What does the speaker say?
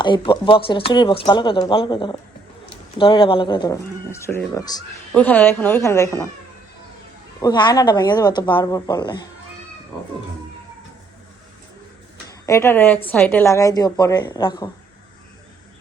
এই বক্স, এটা চুরির বক্স, ভালো করে ধরো, ভালো করে ধরো, ধরো, এটা ভালো করে ধরো। চুরির বক্স ওইখানে রেখো না, ওইখানে রেখো না, ওইখানে আয়নাটা ভেঙে যাবো তো বারবার পড়লে। এটার এক সাইডে লাগাই দিও, পরে রাখো।